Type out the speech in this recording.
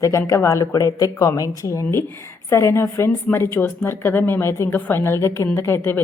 కనుక వాళ్ళు కూడా అయితే కామెంట్ చేయండి. సరేనా ఫ్రెండ్స్? మరి చూస్తున్నారు కదా, మేమైతే ఇంకా ఫైనల్గా కిందకైతే.